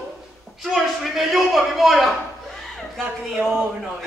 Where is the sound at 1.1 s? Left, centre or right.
Centre.